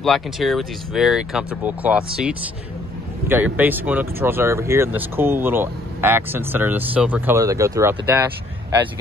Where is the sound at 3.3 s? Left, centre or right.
Centre.